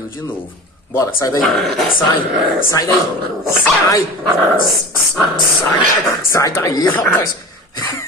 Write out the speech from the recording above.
De novo. Bora, sai daí. Sai, sai daí. Sai. Sai, sai daí, rapaz.